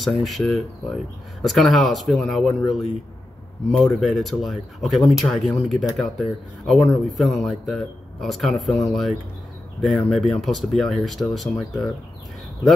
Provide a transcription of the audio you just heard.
Same shit. Like, that's kind of how I was feeling. I wasn't really motivated to like, okay, let me try again. Let me get back out there. I wasn't really feeling like that. I was kind of feeling like, damn, maybe I'm supposed to be out here still or something like that. But